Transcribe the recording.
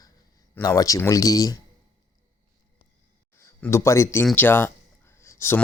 नावाची मुलगी दुपारी 3च्या.